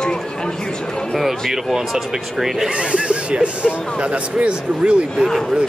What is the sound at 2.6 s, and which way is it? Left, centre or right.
Speech, right.